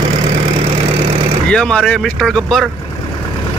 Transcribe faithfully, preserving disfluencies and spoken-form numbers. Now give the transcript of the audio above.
ये हमारे मिस्टर गब्बर।